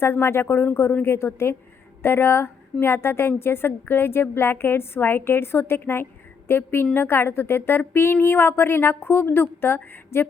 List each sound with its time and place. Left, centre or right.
0.0 s a woman's voice: left